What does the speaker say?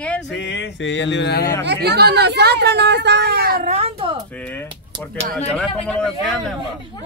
Sí. Sí, el libre. Y con nosotros nos están agarrando. Sí, porque ya ves cómo lo defienden, va.